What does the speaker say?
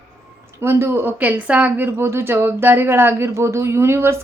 ಒಂದು ಕೆಲಸ ಆಗಿರ್ಬೋದು, ಜವಾಬ್ದಾರಿಗಳಾಗಿರ್ಬೋದು, ಯೂನಿವರ್ಸ್.